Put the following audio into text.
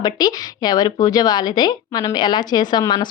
కాబట్టి ఎవరి పూజ వాళ్ళదే, మనం ఎలా చేసాం మన.